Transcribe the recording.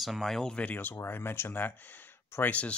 Some of my old videos where I mentioned that prices